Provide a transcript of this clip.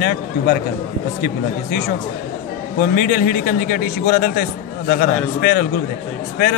Tubercle په scapula کې، صحیح شو. په medial head کوم ځای کې attach شي؟ ګوره، دلته دغه ده، spiral groove دی، spiral.